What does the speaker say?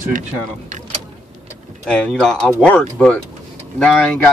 YouTube channel. And you know, I work, but now I ain't got.